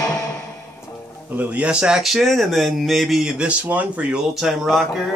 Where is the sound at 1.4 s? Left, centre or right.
Centre.